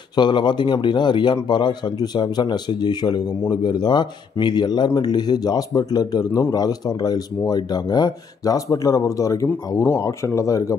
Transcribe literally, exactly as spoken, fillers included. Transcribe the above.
So அதில் பார்த்தீங்க அப்படின்னா ரியான் பராக், சஞ்சு சாம்சன், எஸ் எஸ் ஜெய்ஸ்வால் இவங்க மூணு பேர் தான். மீதி எல்லாருமே ரிலீஸு. ஜாஸ் பட்லர்கிட்ட இருந்தும் ராஜஸ்தான் ராயல்ஸ் மூவ் ஆகிட்டாங்க. ஜாஸ் பட்லரை பொறுத்த வரைக்கும் அவரும் ஆப்ஷனில் தான் இருக்க.